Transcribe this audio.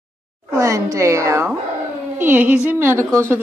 Glendale. Yeah, he's in medicals with